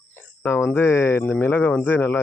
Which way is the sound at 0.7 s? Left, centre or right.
Left.